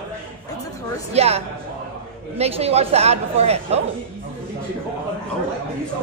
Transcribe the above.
It's a Thursday. Yeah. Make sure you watch the ad beforehand. Oh.